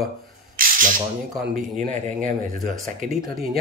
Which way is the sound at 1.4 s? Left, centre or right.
Right.